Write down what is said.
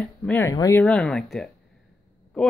Mary, why are you running like that? Go.